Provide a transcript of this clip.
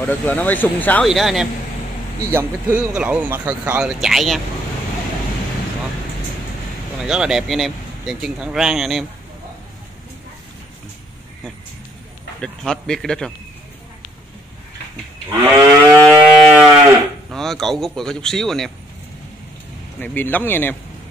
Được là nó mới sung sáo gì đó anh em. Cái dòng cái thứ cái lộ mà khờ khờ là chạy nha. Đó. Con này rất là đẹp nha anh em, dàn chân thẳng rang nha anh em. Đít hết biết cái đít không? Nó cổ rút rồi có chút xíu anh em. Này pin lắm nha anh em.